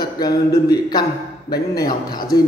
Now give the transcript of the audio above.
Các đơn vị căng đánh nèo thả dây.